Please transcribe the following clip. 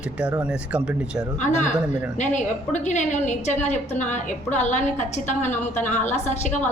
తిట్టారు అనేసి కంప్లైంట్ ఇచ్చారు. అన్నా, దానిపైన మీరు నేను ఎప్పటికీ నేను నిజంగా చెప్తున్నా, ఎప్పుడు అల్లాని ఖచ్చితంగా నమ్ముతాను. అల్లా సాక్షిగా.